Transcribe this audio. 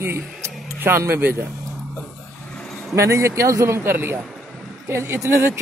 की शान में भेजा। मैंने ये क्या जुल्म कर लिया कि इतने से।